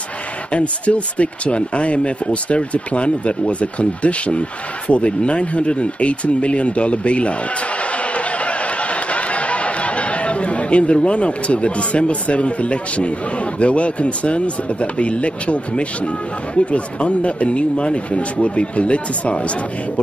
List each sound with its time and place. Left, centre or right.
0.5 s speech: left
8.0 s a sound: left
13.6 s speech: left